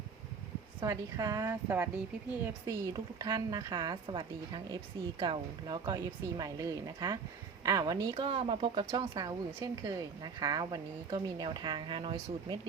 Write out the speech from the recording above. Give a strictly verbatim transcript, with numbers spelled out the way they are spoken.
สวัสดีค่ะ สวัสดีพี่พี่ FC ทุกทุกๆท่านนะคะ สวัสดีทั้ง FC เก่าแล้วก็ FC ใหม่เลยนะคะอ่าวันนี้ก็มาพบกับช่องสาวหวึงเช่นเคยนะคะ วันนี้ก็มีแนวทางฮานอยสูตรเม็ด